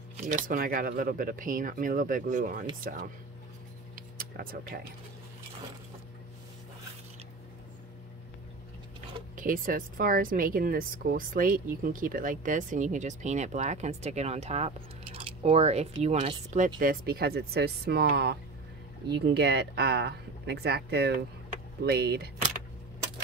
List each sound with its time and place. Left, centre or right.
0.2 s speech: right
3.9 s a sound: right
9.3 s speech: right